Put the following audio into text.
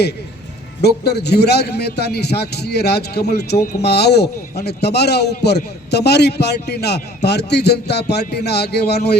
Doctor Jivraj મહેતાની સાક્ષીએ રાજકમલ ચોકમાં આવો અને તમારા ઉપર તમારી પાર્ટીના, ભારતીય જનતા પાર્ટીના આગેવાનો.